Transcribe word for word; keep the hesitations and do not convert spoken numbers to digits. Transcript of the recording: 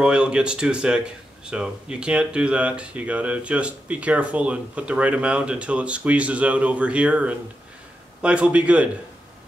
Oil gets too thick. So you can't do that. You gotta just be careful and put the right amount until it squeezes out over here, and life will be good.